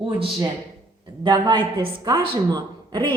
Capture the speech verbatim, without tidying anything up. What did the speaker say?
Отже, давайте скажемо.